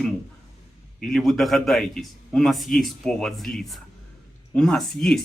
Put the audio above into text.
Или вы догадаетесь, у нас есть повод злиться. У нас есть.